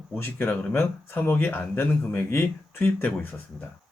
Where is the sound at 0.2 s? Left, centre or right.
Left.